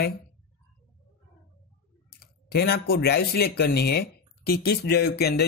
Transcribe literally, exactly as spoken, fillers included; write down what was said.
Then आपको drive select करनी है कि किस ड्राइव के अंदर।